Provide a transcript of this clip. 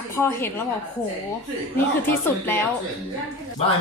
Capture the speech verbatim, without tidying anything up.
พอเห็นแล้วบอกโห นี่คือที่สุดแล้ว Vai.